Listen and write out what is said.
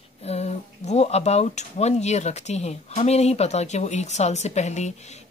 वो about 1 year रखती हैं। हमें नहीं पता कि वो एक साल से पहले।